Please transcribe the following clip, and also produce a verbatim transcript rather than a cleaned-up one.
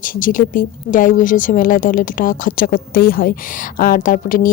জিলেপি। যাই এসেছে মেলায়, তাহলে তো টাকা খরচা করতেই হয়। আর তারপরে নিয়ে।